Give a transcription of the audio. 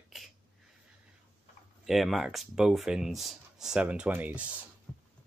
Air Max Bowfins 720s.